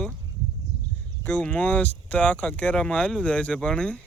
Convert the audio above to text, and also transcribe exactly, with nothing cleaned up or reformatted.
કેવું મસ્ત આખા કેરામાં હાલ્યું જાય છે પાણી.